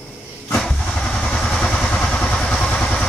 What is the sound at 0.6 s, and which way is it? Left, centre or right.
Vehicle, centre.